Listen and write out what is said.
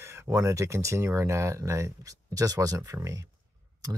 wanted to continue or not, and it just wasn't for me.